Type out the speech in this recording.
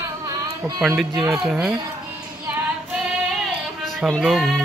और पंडित जी बैठे हैं, सब लोग।